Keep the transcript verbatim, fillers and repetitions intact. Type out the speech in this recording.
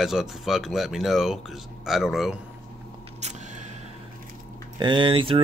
Guys will have to fucking let me know, 'cause I don't know. And he threw